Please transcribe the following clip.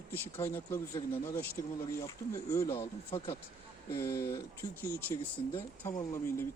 Dışı kaynaklar üzerinden araştırmaları yaptım ve öyle aldım. Fakat Türkiye içerisinde tam anlamıyla bir